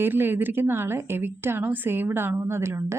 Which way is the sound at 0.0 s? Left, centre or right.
Right.